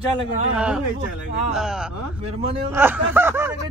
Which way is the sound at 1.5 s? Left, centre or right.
Centre.